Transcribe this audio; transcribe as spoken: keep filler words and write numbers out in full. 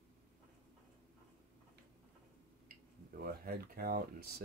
Do a head count and